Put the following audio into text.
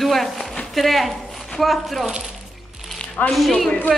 2, 3, 4, 5.